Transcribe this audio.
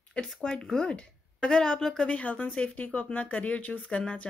It's quite good. अगर आप लोग कभी health and safety को अपना करियर चूज करना।